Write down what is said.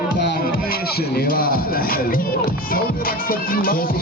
Eba.